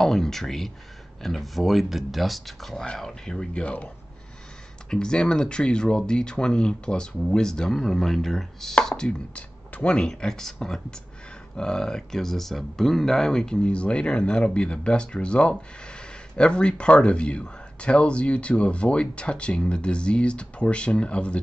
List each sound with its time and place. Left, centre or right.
0.0 s speech: centre
3.6 s speech: left
4.8 s speech: centre
9.3 s speech: left